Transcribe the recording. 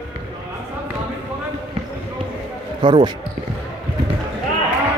Хорош.